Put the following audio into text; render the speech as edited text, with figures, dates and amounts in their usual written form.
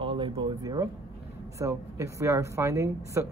All label 0. So if we are finding, so